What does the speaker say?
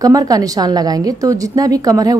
कमर का निशान लगाएंगे। तो जितना भी कमर है।